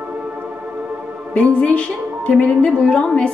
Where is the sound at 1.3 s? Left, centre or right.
Left.